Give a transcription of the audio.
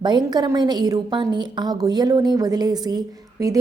భయంకరమైన ఈ రూపాన్ని ఆ గొయ్యలోనే వదిలేసి.